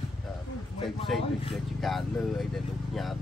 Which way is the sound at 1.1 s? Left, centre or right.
Centre.